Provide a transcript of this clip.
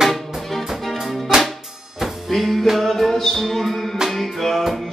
Pinta de azul mi canción.